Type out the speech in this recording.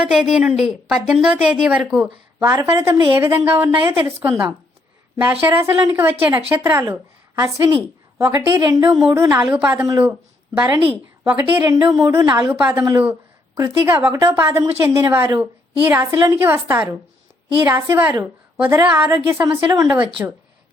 తేదీ నుండి 18వ తేదీ వరకు వార ఫలితములు ఏ విధంగా ఉన్నాయో తెలుసుకుందాం. మేషరాశిలోనికి వచ్చే నక్షత్రాలు అశ్విని 1, 2, 3, 4 పాదములు, భరణి 1, 2, 3, 4 పాదములు, కృతిక 1వ పాదముకు చెందినవారు ఈ రాశిలోనికి వస్తారు. ఈ రాశివారు ఉదర ఆరోగ్య సమస్యలు ఉండవచ్చు.